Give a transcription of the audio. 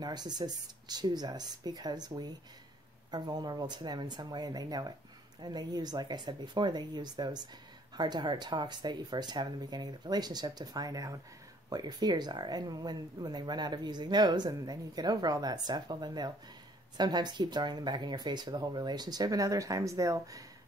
Narcissists choose us because we are vulnerable to them in some way, and they know it. And they use, like I said before, they use those heart-to-heart talks that you first have in the beginning of the relationship to find out what your fears are. And when they run out of using those and then you get over all that stuff, well, then they'll sometimes keep throwing them back in your face for the whole relationship. And other times they'll